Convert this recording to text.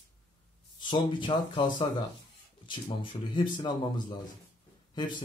Son bir kağıt kalsa da çıkmamış oluyor. Hepsini almamız lazım. Hepsini.